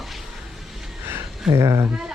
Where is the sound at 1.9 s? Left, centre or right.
Centre.